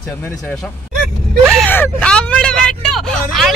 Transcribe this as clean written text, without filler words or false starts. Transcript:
ചെന്നതിന് ശേഷം നമ്മള് വെട്ടു.